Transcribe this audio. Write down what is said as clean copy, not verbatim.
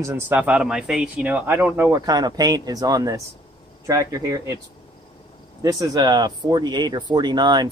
And stuff out of my face. You know, I don't know what kind of paint is on this tractor here. This is a 48 or 49.